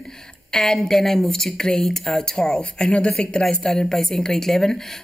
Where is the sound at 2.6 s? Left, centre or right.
Left.